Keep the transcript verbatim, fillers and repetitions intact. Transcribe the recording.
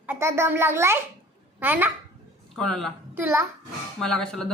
आता दम लागलाय नाही ना? कोणाला? तुला. मला कशाला?